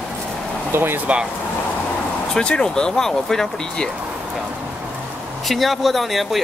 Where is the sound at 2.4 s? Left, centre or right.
Centre.